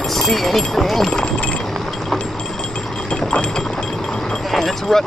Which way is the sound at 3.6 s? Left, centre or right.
Centre.